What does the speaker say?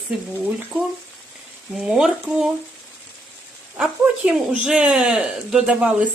Цибульку, моркву, а потім вже додавали.